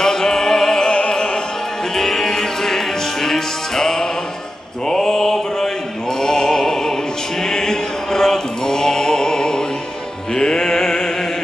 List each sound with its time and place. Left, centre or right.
0.0 s music: centre
4.8 s mantra: centre
6.4 s music: centre